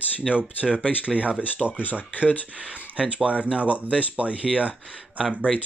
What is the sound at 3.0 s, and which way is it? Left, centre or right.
Speech, right.